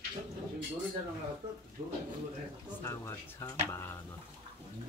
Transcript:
지금 노래자랑 가서 노래 그걸 해서 쌍화차 10,000원.